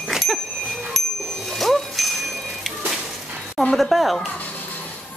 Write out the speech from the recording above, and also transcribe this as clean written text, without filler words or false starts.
Ooh. One with a bell.